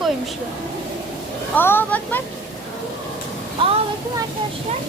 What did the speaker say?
Koymuşlar. Aa, bak bak. Aa, bakın arkadaşlar.